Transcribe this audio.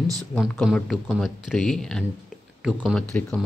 1, 2, 3 and 2, 3,